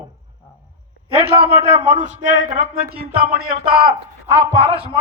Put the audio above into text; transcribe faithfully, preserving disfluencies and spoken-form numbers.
એટલા માટે મનુષ્ય એક રત્ન ચિંતામણી અવતાર આ પારસ.